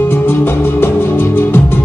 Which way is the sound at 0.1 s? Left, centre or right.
Left.